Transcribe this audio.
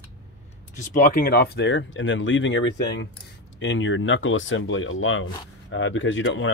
Just blocking it off there and then leaving everything in your knuckle assembly alone, because you don't want